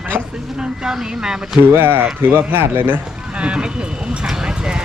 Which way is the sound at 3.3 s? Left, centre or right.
Right.